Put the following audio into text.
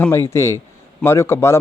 అయితే మరొక బలం.